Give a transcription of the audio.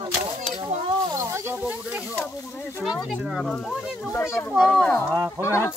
아, 거기 한.